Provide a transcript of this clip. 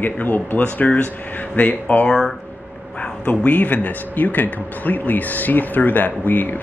Get your little blisters. They are, wow, the weave in this, you can completely see through that weave.